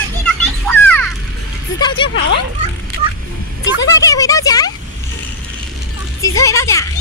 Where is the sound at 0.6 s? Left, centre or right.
Centre.